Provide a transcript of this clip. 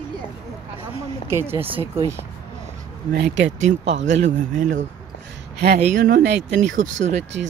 कि जैसे कोई, मैं कहती हूँ पागल हुए हैं लोग, है ही उन्होंने इतनी खूबसूरत चीज़।